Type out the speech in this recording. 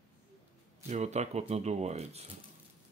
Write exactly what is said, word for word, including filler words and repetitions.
И вот так вот надувается.